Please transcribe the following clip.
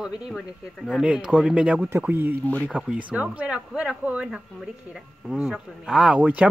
Biribonekeza. None twobimenya gute kuyimurika kuyisumba? Kubera ko wowe ntakumurikira, ushobora kubimenya. Ah.